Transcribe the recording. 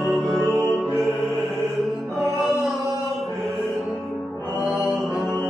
Amen. Amen.